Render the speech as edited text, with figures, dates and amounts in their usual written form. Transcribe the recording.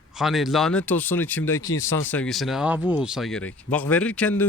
Hani lanet olsun içimdeki insan sevgisine. Ah bu olsa gerek. Bak verirken de